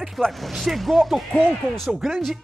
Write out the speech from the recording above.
Eric Clapton chegou, tocou com o seu grande